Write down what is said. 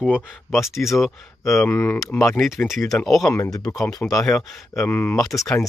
Was dieser Magnetventil dann auch am Ende bekommt. Von daher macht es keinen